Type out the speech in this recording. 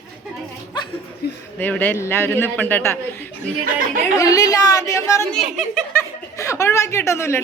ഇവിടെ എല്ലാവരും നിപ്പുണ്ടട്ടാ. ഇല്ലില്ല, ആദ്യം പറഞ്ഞ് ഒഴിവാക്കിയിട്ടൊന്നുമില്ല.